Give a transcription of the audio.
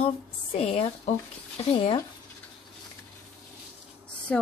Av ser och rer så.